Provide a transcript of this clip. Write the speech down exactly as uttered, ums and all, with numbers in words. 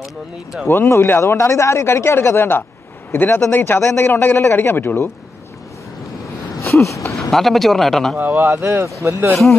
ഒന്നുമില്ല. അതുകൊണ്ടാണ് ഇത് ആരും കഴിക്കാൻ എടുക്കാത്തത്. വേണ്ട, ഇതിനകത്ത് എന്തെങ്കിലും ചത എന്തെങ്കിലും ഉണ്ടെങ്കിലല്ലേ കഴിക്കാൻ പറ്റുള്ളൂ. നാട്ടം വെച്ച് പറഞ്ഞ കേട്ടോ. അത് സ്മെല്ല്.